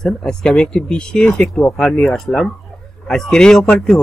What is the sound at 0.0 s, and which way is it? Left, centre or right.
A man's voice, centre.